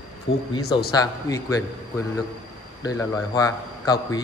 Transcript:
Phú quý giàu sang, uy quyền, quyền lực. Đây là loài hoa cao quý.